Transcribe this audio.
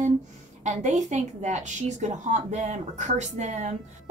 And they think that she's gonna haunt them or curse them.